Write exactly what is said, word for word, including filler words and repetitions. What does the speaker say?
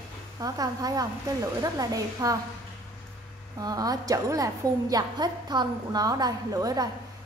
Đó, các anh thấy không? Cái lưỡi rất là đẹp ha. Đó, chữ là phun dọc hết thân của nó đây, lưỡi đây.